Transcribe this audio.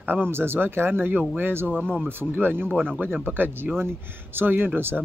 Ama mzazi wake hana hiyo uwezo, ama wamefungiwa nyumba wanangoja mpaka jioni. So hiyo ndio.